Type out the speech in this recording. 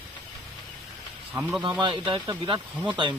সামরধামা এটা একটা বিরাট ক্ষমতা।